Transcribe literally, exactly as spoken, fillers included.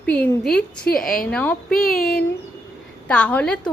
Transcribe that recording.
Pin দিচ্ছি, এই নাও pin. তাহলে।